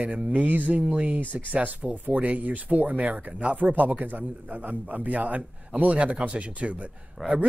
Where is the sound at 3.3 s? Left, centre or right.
Right.